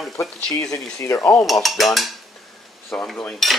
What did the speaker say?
To put the cheese in, you see they're almost done. So I'm going to